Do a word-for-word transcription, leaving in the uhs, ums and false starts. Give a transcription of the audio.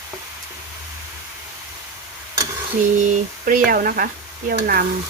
มีเปรี้ยวนะคะ เปรี้ยวนำ